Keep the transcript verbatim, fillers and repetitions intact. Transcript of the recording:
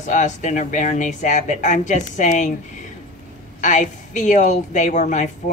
Austin or Berenice Abbott. I'm just saying I feel they were my